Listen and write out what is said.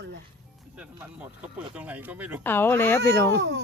ไม่ใช่น้ำมันหมดเขาเปิดตรงไหนก็ไม่รู้ เอาแล้วพี่น้อง